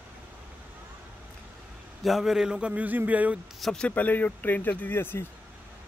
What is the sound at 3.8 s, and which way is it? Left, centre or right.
Speech, left.